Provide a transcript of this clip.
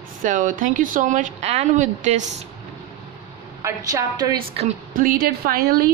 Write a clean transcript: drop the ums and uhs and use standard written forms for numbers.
So thank you so much, and with this, our chapter is completed finally.